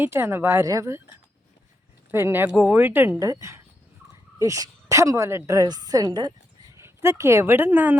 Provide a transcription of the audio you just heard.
ാണ് വരവ്. പിന്നെ ഗോൾഡ് ഉണ്ട്, ഇഷ്ടം പോലെ ഡ്രസ്സുണ്ട്. ഇതൊക്കെ എവിടെ നിന്നാണ്?